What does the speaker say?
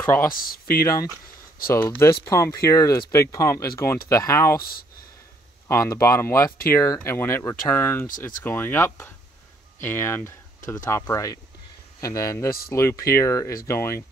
cross feed them. So this pump here, this big pump, is going to the house on the bottom left here, and when it returns, it's going up and to the top right. And then this loop here is going